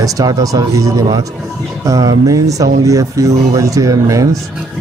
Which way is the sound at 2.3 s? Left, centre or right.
Right.